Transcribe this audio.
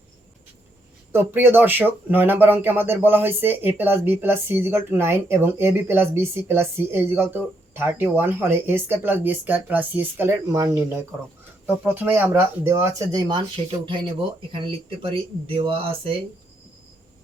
তো প্রিয় দর্শক, 9 নম্বর অঙ্কে আমাদের বলা হয়েছে a plus b plus c is equal to 9 এবং a b plus b c plus c is equal to 31 হলে a square plus b square plus c স্কোয়ারের মান নির্ণয় করো। তো প্রথমেই আমরা দেওয়া আছে যেই মান সেটা উঠাই নেব। এখানে লিখতে পারি দেওয়া আছে।